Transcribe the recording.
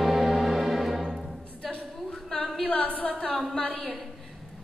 Zdař Bůh, má milá zlatá Marie.